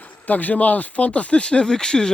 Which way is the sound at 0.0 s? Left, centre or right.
Left.